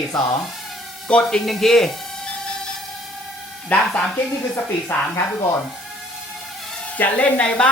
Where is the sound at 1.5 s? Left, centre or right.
Centre.